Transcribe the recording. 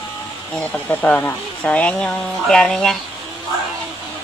Yan ang pagtotono. So, yan yung piano niya.